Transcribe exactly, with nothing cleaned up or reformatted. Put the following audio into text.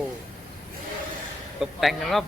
ตกแต่งกันรอบ